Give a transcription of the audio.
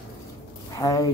Hey.